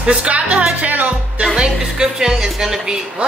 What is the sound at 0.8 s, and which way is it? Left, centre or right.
Music, right.